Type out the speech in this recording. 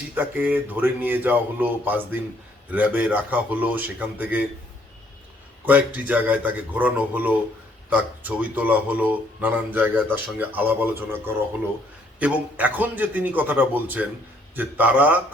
তাকে ধরে নিয়ে যাওয়া হলো, 5 দিন র্যাবে রাখা হলো, সেখান থেকে কয়েকটি জায়গায় তাকে ঘোরানো হলো, তার ছবি তোলা হলো, নানান জায়গায় তার সঙ্গে আলাপ আলোচনা করা হলো, এবং এখন যে তিনি কথাটা বলছেন যে তারা